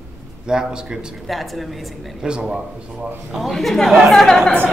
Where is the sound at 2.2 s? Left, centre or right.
Centre.